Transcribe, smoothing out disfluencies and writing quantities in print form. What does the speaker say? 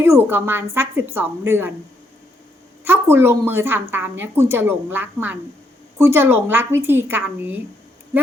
อยู่กับมันสัก 12 เดือน ถ้าคุณลงมือทำตามเนี้ย คุณจะหลงรักมัน คุณจะหลงรักวิธีการนี้